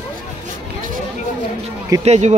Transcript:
कितने जीवो?